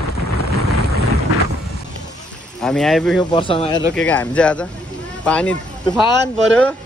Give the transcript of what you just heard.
हामी आइपुग्यौँ पर्सामा आएर रोकेको हामी चाहिँ आज। पानी तुफान पऱ्यो।